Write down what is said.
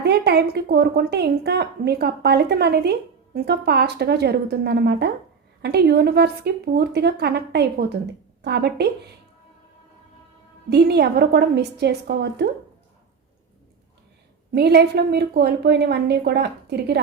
అదే టైంకి కోరుకుంటే ఇంకా మీకు ఆ ఫలితం అనేది ఇంకా ఫాస్ట్గా జరుగుతుందన్నమాట. అంటే యూనివర్స్కి పూర్తిగా కనెక్ట్ అయిపోతుంది. కాబట్టి దీన్ని ఎవరు కూడా మిస్ చేసుకోవద్దు. మీ లైఫ్లో మీరు కోల్పోయినవన్నీ కూడా తిరిగి.